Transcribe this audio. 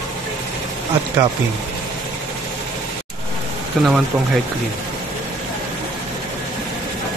At capping. Ito naman pong head clean.